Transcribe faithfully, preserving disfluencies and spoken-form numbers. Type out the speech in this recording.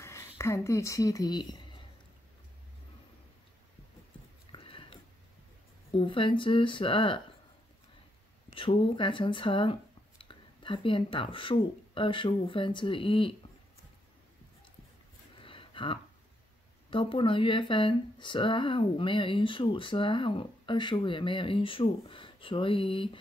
看第七题，五分之十二，除改成乘，它变倒数二十五分之一。好，都不能约分，十二和五没有因数，十二和二十五也没有因数，所以。